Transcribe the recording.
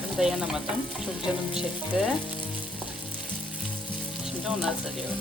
Dayanamadım. Çok canım çekti. Şimdi onu hazırlıyorum.